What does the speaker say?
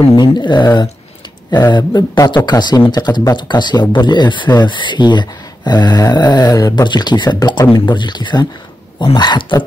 من باطوكاسي، منطقة باطوكاسي أو في برج الكيفان، بالقرب من برج الكيفان، ومحطة.